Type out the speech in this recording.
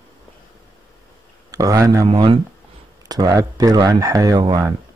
غنم تعبر عن حيوان.